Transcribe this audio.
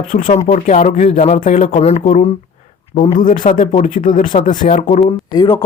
Capsule সম্পর্কে আরও কিছু জানার থাকলে কমেন্ট করুন, বন্ধুদের সাথে পরিচিতদের সাথে শেয়ার করুন। এইরকম।